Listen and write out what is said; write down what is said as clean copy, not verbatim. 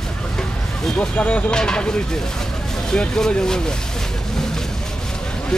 ওই গোস কাটা আছে, বাকি রয়েছে। পেট চলে যাবে।